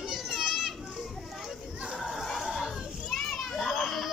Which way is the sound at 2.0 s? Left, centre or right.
Centre.